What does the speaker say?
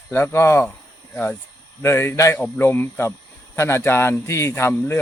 แล้วก็ ได้อบรมกับท่านอาจารย์ที่ทำเรื่อง